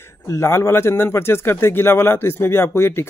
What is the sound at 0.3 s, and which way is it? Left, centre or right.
Speech, left.